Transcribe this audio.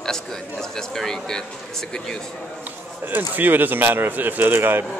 That's good. That's very good. It's a good news. And for you, it doesn't matter if the other guy.